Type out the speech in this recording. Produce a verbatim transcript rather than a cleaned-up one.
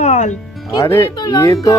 আরে এ তো।